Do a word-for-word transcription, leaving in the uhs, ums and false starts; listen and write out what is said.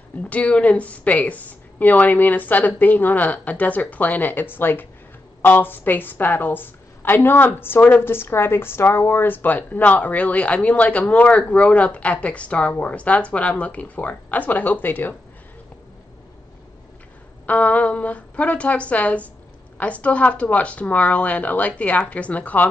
Dune in space. You know what I mean? Instead of being on a, a desert planet, it's like all space battles. I know I'm sort of describing Star Wars, but not really. I mean like a more grown-up epic Star Wars. That's what I'm looking for. That's what I hope they do. Um, Prototype says, I still have to watch Tomorrowland. I like the actors and the